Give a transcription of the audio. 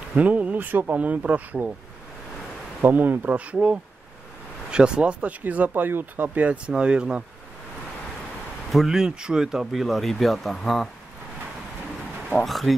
Ну все, по-моему, прошло. По-моему, прошло. Сейчас ласточки запоют опять, наверное. Блин, что это было, ребята, а? Охренеть.